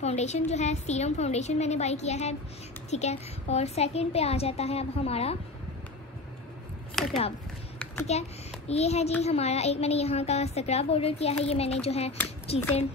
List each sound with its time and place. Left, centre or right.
0.0 s a child's voice: left
7.0 s speech: centre
7.8 s a sound: centre
8.1 s a child's voice: left